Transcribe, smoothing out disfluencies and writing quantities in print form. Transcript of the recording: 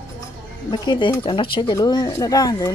Mà kia thì cho nó chết thì luôn nó đang rồi.